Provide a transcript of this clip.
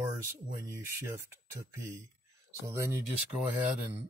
When you shift to P. So then you just go ahead and